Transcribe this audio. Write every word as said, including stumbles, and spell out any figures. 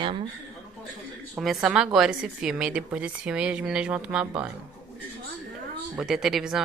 Começamos agora esse filme. Aí depois desse filme as meninas vão tomar banho. Botei a televisão.